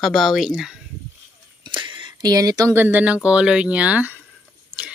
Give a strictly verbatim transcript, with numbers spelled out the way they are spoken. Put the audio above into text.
Kabawi na. Ayan, ito ang ganda ng color niya.